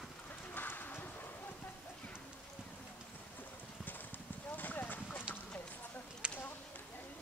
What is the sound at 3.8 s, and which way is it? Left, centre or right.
Clip-clop, left.